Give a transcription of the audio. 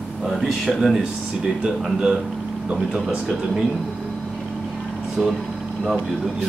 This Shetland is sedated under Dormicum plus ketamine. So now we'll do